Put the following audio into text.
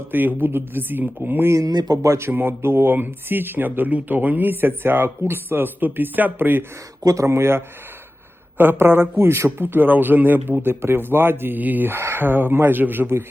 Їх будуть взимку, ми не побачимо до січня, до лютого місяця. А курс 150, при котрому я пророкую, що Путлера вже не буде при владі і майже в живих.